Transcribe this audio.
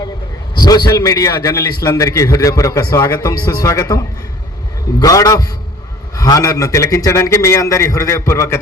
Social media జర్నలిస్టులందరికీ హృదయపూర్వక స్వాగతం, సుస్వాగతం. గార్డ్ ఆఫ్ హానర్ను తిలకించడానికి మీ అందరి హృదయపూర్వక.